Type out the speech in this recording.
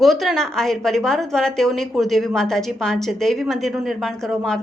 ગોત્રના આહિર પરિવારો દ્વારા તેઓની કુળદેવી માતાજી પાંચ દેવી મંદિરનું નિર્માણ કરવામાં આવ્યું.